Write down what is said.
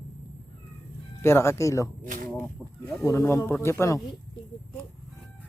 Pira ka kilo? Unan 1/4 gihap, ano? Sige po.